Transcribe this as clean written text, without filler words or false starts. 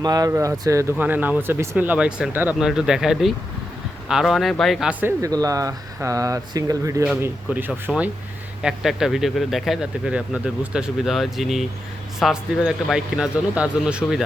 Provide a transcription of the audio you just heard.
আমার হচ্ছে দোকানের নাম হচ্ছে বিসমিল্লাহ বাইক সেন্টার। আপনারা একটু দেখাই দিই। আরও অনেক বাইক আছে যেগুলা সিঙ্গেল ভিডিও আমি করি সবসময়, একটা একটা ভিডিও করে দেখাই, যাতে করে আপনাদের বুঝতে সুবিধা হয়। যিনি সার্চ দিবেন একটা বাইক কেনার জন্য তার জন্য সুবিধা।